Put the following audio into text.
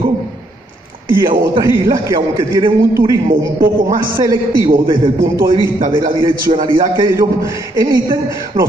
Y a otras islas que, aunque tienen un turismo un poco más selectivo desde el punto de vista de la direccionalidad que ellos emiten, no.